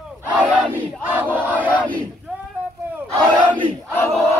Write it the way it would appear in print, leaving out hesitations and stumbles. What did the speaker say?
အောင်ရမည်၊ အောင်ကိုအောင်ရမည်။ အောင်ရမည်၊ အောင်ကို